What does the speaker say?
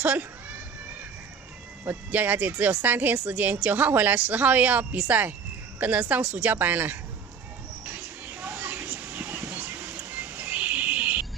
村。我丫丫姐只有3天时间，9号回来，10号又要比赛，跟着上暑假班了。